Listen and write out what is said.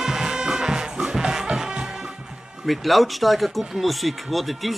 Mit lautstarker Guggenmusik wurde diese